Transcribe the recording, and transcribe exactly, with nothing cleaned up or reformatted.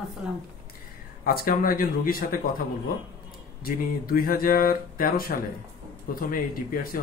আসসালাম। আজকে আমরা একজন রোগীর সাথে কথা বলবো, যিনি দুই হাজার তেরো সালে প্রথমে এই ডিপিআরসি।